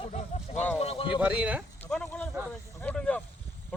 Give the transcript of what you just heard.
वा, वा, हे भारी आहे ना. कुठून द्या.